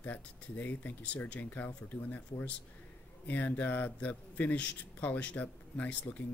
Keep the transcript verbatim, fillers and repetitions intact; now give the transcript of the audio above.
That today. Thank you, Sarah Jane Kyle, for doing that for us. And uh, the finished, polished up, nice looking.